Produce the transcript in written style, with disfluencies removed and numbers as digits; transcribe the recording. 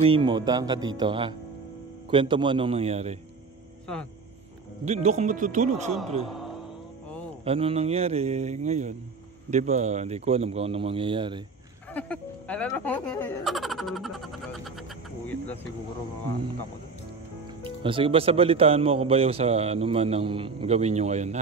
Uwi mo, daan ka dito, ha? Kwento mo anong nangyari. Saan? Doon ka matutulog, siyempre. Oo. Anong nangyari ngayon? Di ba, hindi ko alam kung anong mangyayari. Ano naman mangyayari? Tutulog lang. Puyat lang siguro mga ako doon. Ah, sige, basta balitaan mo ako bayaw sa anuman ang gawin nyo ngayon, ha?